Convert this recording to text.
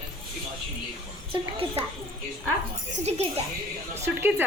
सुटकीचा. आ? सुटकीचा. सुटकीचा.